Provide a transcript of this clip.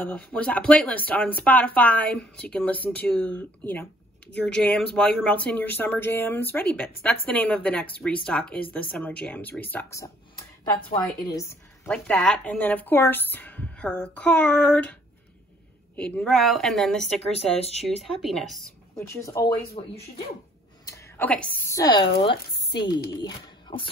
What is that? A playlist on Spotify, so you can listen to, you know, your jams while you're melting your Summer Jams Ready Bits. That's the name of the next restock, is the Summer Jams restock. So that's why it is like that. And then, of course, her card, Hayden Rowe, and then the sticker says choose happiness, which is always what you should do. Okay, so let's see. I'll